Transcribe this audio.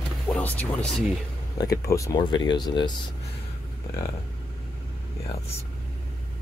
What else do you want to see? I could post more videos of this, but yeah, let's.